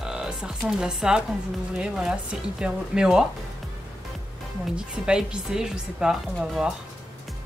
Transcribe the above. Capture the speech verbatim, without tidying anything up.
Euh, ça ressemble à ça quand vous l'ouvrez, voilà, c'est hyper... Mais oh! Bon, il dit que c'est pas épicé, je sais pas, on va voir.